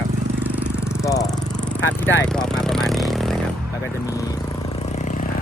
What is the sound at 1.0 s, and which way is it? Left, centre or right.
Speech, centre.